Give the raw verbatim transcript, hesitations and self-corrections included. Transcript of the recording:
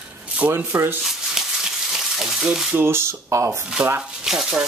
Going first, a good dose of black pepper.